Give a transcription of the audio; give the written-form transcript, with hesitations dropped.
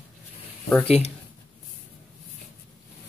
Rookie.